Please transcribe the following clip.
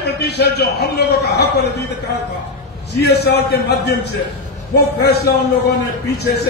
प्रतिशत जो हम लोगों का हक और अधिकार था जीएसआर के माध्यम से, वो फैसला उन लोगों ने पीछे से।